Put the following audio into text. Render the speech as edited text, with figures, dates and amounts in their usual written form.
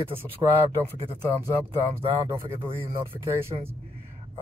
To subscribe. Don't forget to thumbs up, thumbs down. Don't forget to leave notifications.